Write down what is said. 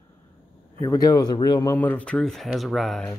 Here we go. The real moment of truth has arrived.